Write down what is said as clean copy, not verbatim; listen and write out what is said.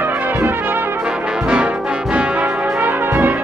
(no speech)